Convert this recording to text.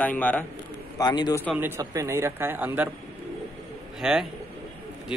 मारा। पानी दोस्तों हमने छत पे नहीं रखा है, अंदर है।